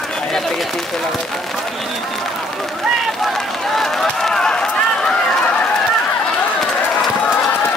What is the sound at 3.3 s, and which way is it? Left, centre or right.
Run, centre.